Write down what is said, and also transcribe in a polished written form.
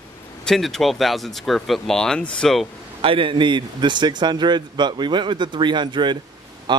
10 to 12,000 square foot lawns, so I didn't need the 600, but we went with the 300.